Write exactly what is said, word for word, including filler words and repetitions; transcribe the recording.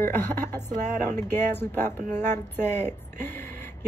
I slide on the gas, we popping a lot of tags.